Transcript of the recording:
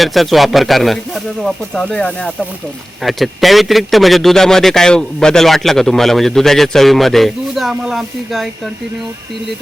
चार्जरचाच वापर करणार? चार्जरचा वापर चालू आहे आणि आता पण करू. अच्छा, त्या व्यतिरिक्त म्हणजे दुधामध्ये काय बदल वाटला का तुम्हाला, म्हणजे दुधाच्या चवीमध्ये? दूध आम्हाला आमची गाय कंटिन्यू 3 लिटर.